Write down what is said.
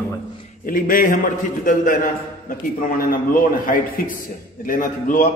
હોય. એટલે બે હેમરથી જુદા જુદા એના નક્કી પ્રમાણેના બ્લો અને હાઇટ ફિક્સ છે, એટલે એનાથી બ્લો.